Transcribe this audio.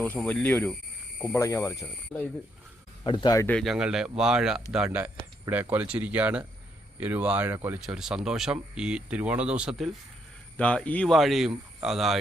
ദിവസം വലിയൊരു കുമ്പളങ്ങ പറിച്ചത്. ഇത് അടുത്തായിട്ട് ഞങ്ങളുടെ വാഴ ദാണ്ട് ഇവിടെ കൊലച്ചിരിക്കുകയാണ്. ഈ ഒരു വാഴ കൊലച്ച ഒരു സന്തോഷം ഈ തിരുവോണ ദിവസത്തിൽ. ഈ വാഴയും അതാ.